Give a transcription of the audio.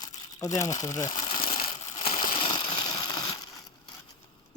Подивимося вже.